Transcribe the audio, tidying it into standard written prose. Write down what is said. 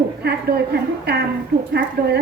กคัดโดยพันธุกรรม ถูกคัดโดย